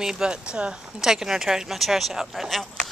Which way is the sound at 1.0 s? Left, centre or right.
Centre.